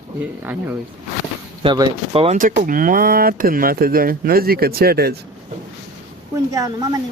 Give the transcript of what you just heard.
એ અહીંયા હોય. હા ભાઈ, પવન ચક્કી માથે ને માથે જાય, નજીક જ છેટે જ. કોણ જવાનું મામાની?